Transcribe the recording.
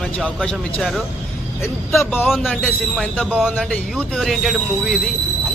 మంచి అవకాశం ఇచ్చారు. ఎంత బాగుందంటే సినిమా ఎంత బాగుందంటే youth oriented movie ఇది.